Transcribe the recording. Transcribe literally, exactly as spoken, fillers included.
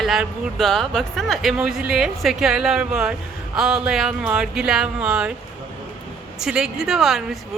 Burada. Baksana, emojili şekerler var. Ağlayan var, gülen var. Çilekli de varmış burada.